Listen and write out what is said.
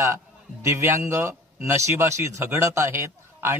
दिव्यांग नशिबाशी झगडत आहेत आणि.